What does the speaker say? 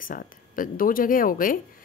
साथ, दो जगह हो गए।